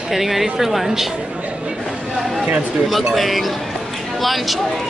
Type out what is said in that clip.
Getting ready for lunch. Can't do it tomorrow. Mukbang. Lunch.